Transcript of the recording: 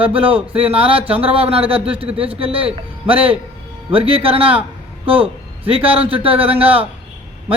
సభ్యులు శ్రీ నారా చంద్రబాబు నాయుడు గారి దృష్టికి తీసుకెళ్లి మరి వర్గీకరణకు శ్రీకారం చుట్టే విధంగా.